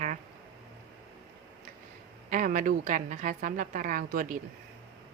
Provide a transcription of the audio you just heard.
มาดูกันนะคะสำหรับตารางตัวเด่น